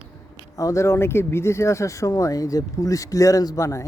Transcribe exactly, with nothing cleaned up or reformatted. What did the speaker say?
আমাদের অনেকে বিদেশে আসার সময় যে পুলিশ ক্লিয়ারেন্স বানায়।